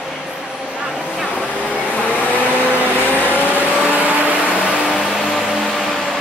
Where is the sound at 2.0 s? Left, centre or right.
Left.